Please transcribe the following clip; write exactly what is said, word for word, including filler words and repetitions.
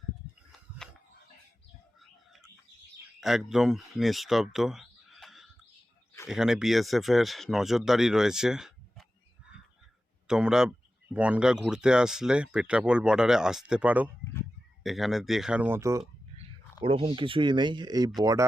একদম নিস্তব্ধ। এখানে বিএসএফ এর নজরদারি রয়েছে। তোমরা বনগাঁ ঘুরতে আসলে পেট্রাপোল বর্ডারে আসতে পারো। এখানে দেখার মতো ওরকম কিছুই নেই এই বর্ডার।